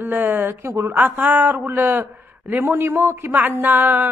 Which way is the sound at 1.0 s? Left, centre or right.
Right.